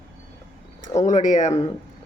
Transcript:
உங்களுடைய.